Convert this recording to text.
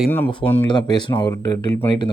நம்ம ஃபோனில் தான் பேசணும். அவர் ட்ரில் பண்ணிவிட்டு.